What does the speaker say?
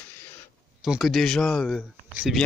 Donc déjà, c'est bien.